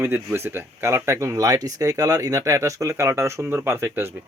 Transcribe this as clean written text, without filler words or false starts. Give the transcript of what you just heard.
Dress এটা কালারটা একদম light sky colour, ইনারটা attach করলে কালারটা আরো সুন্দর পারফেক্ট আসবে।